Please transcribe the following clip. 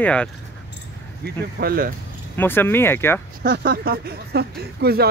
यार बीच में फल है, मौसमी है क्या? कुछ।